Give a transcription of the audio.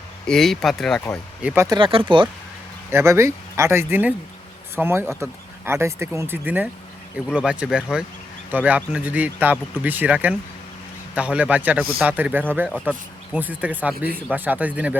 এই পাত্রে রাখা হয়। এই পাত্রে রাখার পর এভাবেই 28 দিনের সময়, অর্থাৎ 28 থেকে 29 দিনে এগুলো বাচ্চা বের হয়। তবে আপনি যদি তাপ একটু বেশি রাখেন তাহলে বাচ্চাটা খুব তাড়াতাড়ি বের হবে, অর্থাৎ 25 থেকে 26 বা 27 দিনে বের।